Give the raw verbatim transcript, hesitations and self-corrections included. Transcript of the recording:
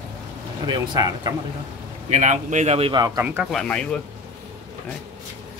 Đây ông xả nó cắm vào đây thôi. Ngày nào cũng bê ra bê vào cắm các loại máy luôn. Đấy.